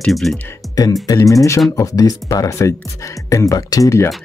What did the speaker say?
And elimination of these parasites and bacteria.